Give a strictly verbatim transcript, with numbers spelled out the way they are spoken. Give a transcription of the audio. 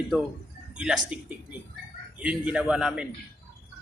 Ito, elastic technique. Yun ginawa namin.